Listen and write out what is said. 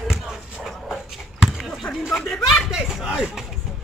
No está viendo debates. Ay.